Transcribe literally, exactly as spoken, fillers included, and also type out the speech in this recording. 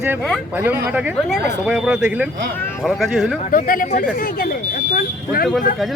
পাইলাম নাটাকে, সবাই আপনারা দেখলেন, ভালো কাজই হলো। তো তাহলে বলিস নাই কেন এখন? বলতে বলতে কাজে।